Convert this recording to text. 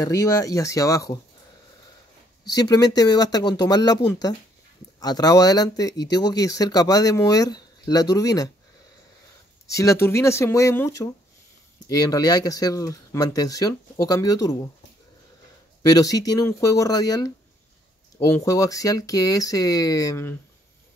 Arriba y hacia abajo. Simplemente me basta con tomar la punta, atrao adelante y tengo que ser capaz de mover la turbina. Si la turbina se mueve mucho, en realidad hay que hacer mantención o cambio de turbo. Pero sí tiene un juego radial o un juego axial que es